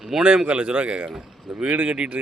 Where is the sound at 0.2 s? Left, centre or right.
Right.